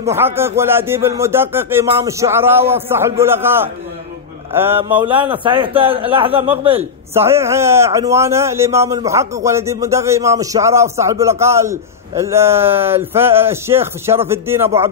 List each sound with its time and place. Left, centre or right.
0.0 s a man's voice: centre
4.5 s mantra: centre
5.1 s a man's voice: centre